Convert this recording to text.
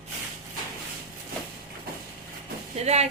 เสียดาย